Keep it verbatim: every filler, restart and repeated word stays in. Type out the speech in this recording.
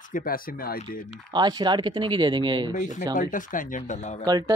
इसके पैसे में आज दे दें। आज शराड कितने की दे देंगे? भाई, इसमें कल्टस का इंजन डला हुआ है। कल्टस।